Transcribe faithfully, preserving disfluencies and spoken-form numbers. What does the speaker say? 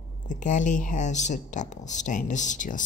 The galley has a double stainless steel.